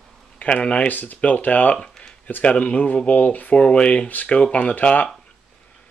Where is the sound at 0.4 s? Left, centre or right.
Left.